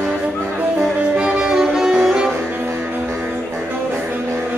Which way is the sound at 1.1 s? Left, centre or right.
Centre.